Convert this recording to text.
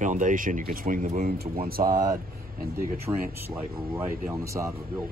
Foundation, you can swing the boom to one side and dig a trench like right down the side of a building.